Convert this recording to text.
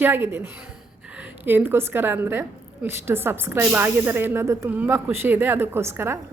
ಖುಷಿಯಾಗಿದ್ದೀನಿ. ಏನಕ್ಕೋಸ್ಕರ ಅಂದರೆ ಇಷ್ಟು ಸಬ್ಸ್ಕ್ರೈಬ್ ಆಗಿದ್ದಾರೆ ಅನ್ನೋದು ತುಂಬ ಖುಷಿ ಇದೆ, ಅದಕ್ಕೋಸ್ಕರ.